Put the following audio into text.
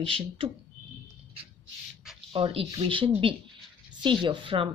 Equation 2 or equation B. See here, from